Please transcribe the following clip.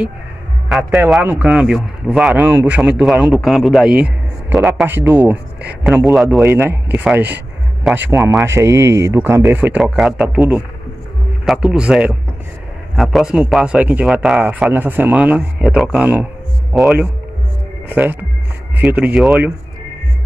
Até lá no câmbio, do varão, do chamamento do varão do câmbio daí, toda a parte do trambulador aí, né, que faz parte com a marcha aí do câmbio aí foi trocado, tá tudo zero. O próximo passo aí que a gente vai estar fazendo essa semana é trocando óleo, certo? Filtro de óleo.